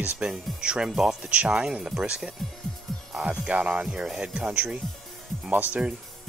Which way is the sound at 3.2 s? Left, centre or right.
Right.